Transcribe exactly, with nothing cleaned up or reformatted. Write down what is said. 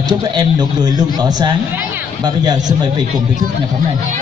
Chúc các em nụ cười luôn tỏa sáng. Và bây giờ xin mời quý vị cùng thưởng thức nhạc phẩm này.